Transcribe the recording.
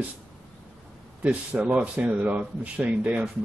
This live centre that I've machined down from